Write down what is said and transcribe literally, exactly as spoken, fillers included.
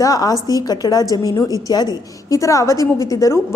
ಆಸ್ತಿ, ಕಟ್ಟಡ, ಜಮೀನು ಇತ್ಯಾದಿ ಇತರ ಅವಧಿ ಮುಗಿದಿದ್ದರೂ.